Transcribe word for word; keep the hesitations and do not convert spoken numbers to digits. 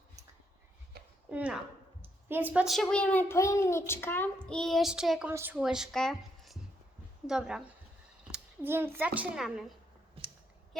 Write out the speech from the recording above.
No, więc potrzebujemy pojemniczka i jeszcze jakąś łyżkę. Dobra, więc zaczynamy.